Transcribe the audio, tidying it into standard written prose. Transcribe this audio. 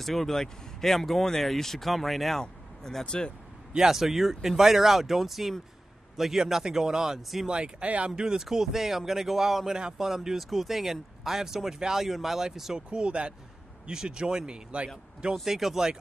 To go be like, hey, I'm going there. You should come right now. And that's it. Yeah, so you invite her out. Don't seem like you have nothing going on. Seem like, hey, I'm doing this cool thing. I'm going to go out. I'm going to have fun. I'm doing this cool thing. And I have so much value and my life is so cool that you should join me. Like, don't think of like,